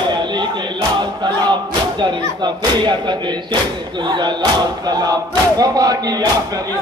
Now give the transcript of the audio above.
अली के लाल सलाम, जरी सफियत दे शेर ज़ुल जलाल सलाम, वफा की आखिरी।